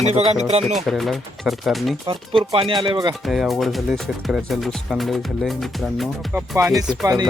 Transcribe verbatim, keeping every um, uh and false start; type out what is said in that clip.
मदत बघा करावं मित्रांनो. शेतकऱ्याला सरकारने. भरपूर पाणी आलंय बघा. लय अवघड झाले शेतकऱ्याचं नुकसान लय झाले मित्रांनो. बघा, पाणीच एक पाणी.